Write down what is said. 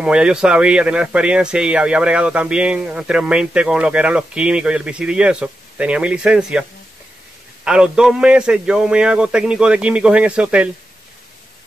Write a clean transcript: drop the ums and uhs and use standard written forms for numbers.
Como ya yo sabía, tenía la experiencia y había bregado también anteriormente con lo que eran los químicos y el BCD y eso, tenía mi licencia. A los 2 meses yo me hago técnico de químicos en ese hotel.